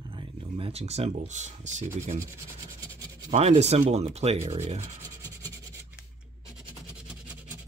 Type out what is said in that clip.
All right, no matching symbols. Let's see if we can find a symbol in the play area.